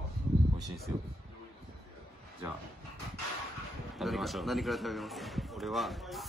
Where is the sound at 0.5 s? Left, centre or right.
Centre.